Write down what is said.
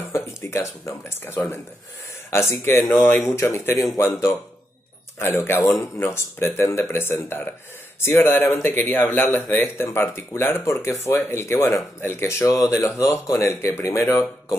Indican sus nombres, casualmente. Así que no hay mucho misterio en cuanto a lo que Avon nos pretende presentar. Sí, verdaderamente quería hablarles de este en particular porque fue el que, bueno, el que yo de los dos con el que primero